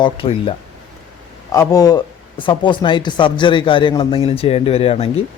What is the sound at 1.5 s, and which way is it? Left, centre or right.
Speech, centre.